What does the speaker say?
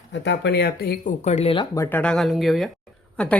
आता आपण यात एक उकडलेला बटाटा घालून घेऊया. आता.